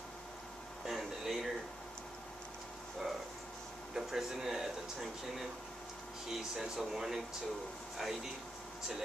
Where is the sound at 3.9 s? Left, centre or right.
Centre.